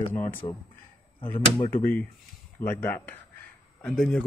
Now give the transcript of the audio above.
Is not so. I remember to be like that. And then you're